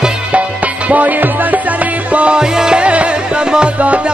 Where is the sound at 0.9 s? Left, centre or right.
Right.